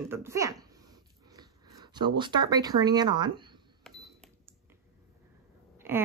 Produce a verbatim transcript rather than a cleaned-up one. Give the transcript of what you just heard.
Of the fan. So we'll start by turning it on.